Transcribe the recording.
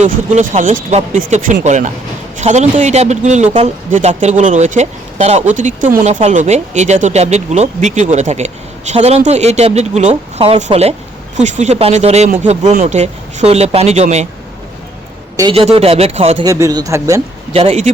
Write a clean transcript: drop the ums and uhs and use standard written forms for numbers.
ওষুধগুলো সাজেস্ট বা প্রেসক্রিপশন করে না। সাধারণত এই ট্যাবলেটগুলো লোকাল যে ডাক্তারগুলো রয়েছে তারা অতিরিক্ত মুনাফার লোভে এই জাতীয় ট্যাবলেটগুলো বিক্রি করে থাকে। সাধারণত এই ট্যাবলেটগুলো খাওয়ার ফলে ফুসফুসে পানি ধরে, মুখে ব্রণ ওঠে, শরীরে পানি জমে। এই জাতীয় ট্যাবলেট খাওয়া থেকে বিরত থাকবেন। যারা।